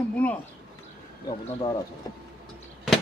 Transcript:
Buna. Yok, bundan daha rahat olur.